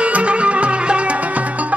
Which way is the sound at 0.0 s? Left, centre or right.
Right.